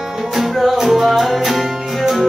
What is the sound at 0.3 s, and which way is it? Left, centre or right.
Music, centre.